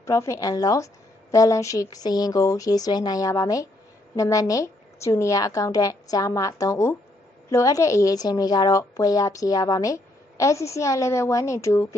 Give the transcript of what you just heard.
Profit and Loss Balance Sheet စာရင်းကိုရေးဆွဲနိုင်ရပါမယ်။နံပါတ်2 Junior Accountant ကျားမ3ဦးလိုအပ်တဲ့အရည်အချင်းတွေကတော့ဘွဲ့ရဖြစ်ရပါမယ်။ ACCA Level 1နဲ့2။